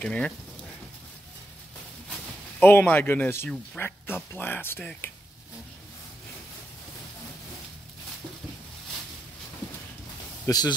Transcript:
In here. Oh my goodness, you wrecked the plastic. This is